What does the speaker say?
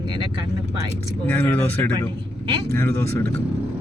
ഇങ്ങനെ കണ്ണ് പായിച്ച്. ഞാനൊരു ദിവസം എടുക്കും. ഞാനൊരു ദിവസം എടുക്കും.